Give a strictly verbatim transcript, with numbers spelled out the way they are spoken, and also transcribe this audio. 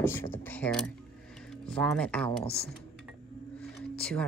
For the pair. Vomit owls. two hundred.